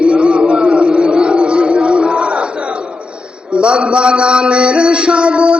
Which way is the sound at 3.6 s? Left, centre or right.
Right.